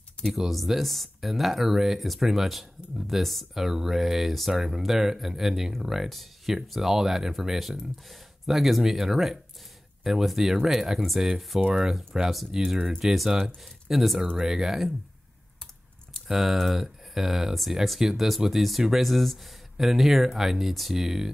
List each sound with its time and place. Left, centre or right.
0.2 s speech: centre
6.0 s speech: centre
14.3 s speech: centre
16.3 s speech: centre